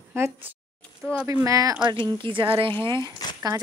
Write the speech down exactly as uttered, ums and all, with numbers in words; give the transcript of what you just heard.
अच्छा, तो अभी मैं और रिंकी जा रहे हैं, कहाँ?